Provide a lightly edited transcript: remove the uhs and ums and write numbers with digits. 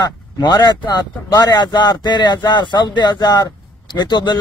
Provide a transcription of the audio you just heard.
मारे 12,000, 13,000, 14,000, ये तो।